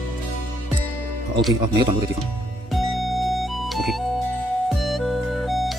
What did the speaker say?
好，OK 啊，没有短路的地方。OK。